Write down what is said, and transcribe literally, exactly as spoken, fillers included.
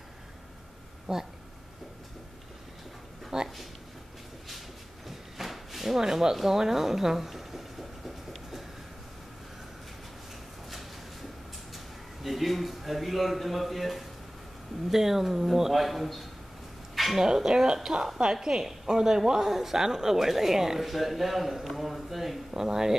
What? What? You wondering what's going on, huh? Did you, have you loaded them up yet? The Them what? white ones? No, they're up top. I can't. Or they was. I don't know where they at. Oh, they're sitting down. That's on the thing. Well, I didn't.